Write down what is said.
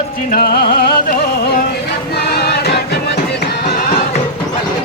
వచ్చినాదో.